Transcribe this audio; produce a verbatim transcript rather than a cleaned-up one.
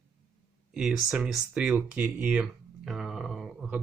І самі стрілки, і е,